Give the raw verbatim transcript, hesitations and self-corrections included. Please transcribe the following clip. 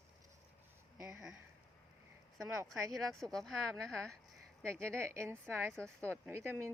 นี่ค่ะ สำหรับใครที่รักสุขภาพนะคะ อยากจะได้เอนไซม์สดๆ วิตามิน